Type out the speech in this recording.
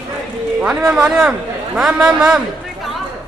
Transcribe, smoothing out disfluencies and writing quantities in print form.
Vani ma'am, Vani ma'am, ma'am ma'am ma'am.